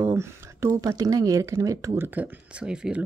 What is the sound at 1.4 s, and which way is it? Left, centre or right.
Speech, right.